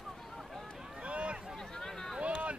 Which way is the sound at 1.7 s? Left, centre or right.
Centre.